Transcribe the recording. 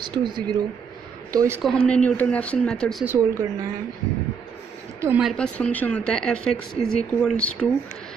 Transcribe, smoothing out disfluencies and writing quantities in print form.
To 0। तो इसको हमने Newton Raphson method से सोल्व करना है। तो हमारे पास फंक्शन होता है f x is equals to।